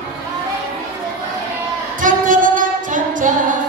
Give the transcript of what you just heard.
Chan, chan, chan, chan.